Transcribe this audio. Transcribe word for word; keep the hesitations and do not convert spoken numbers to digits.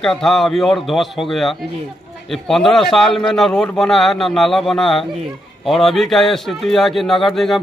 का था, अभी और ध्वस्त हो गया। जी। ये पंद्रह साल में ना रोड बना है ना नाला बना है। जी। और अभी का ये स्थिति है कि नगर निगम।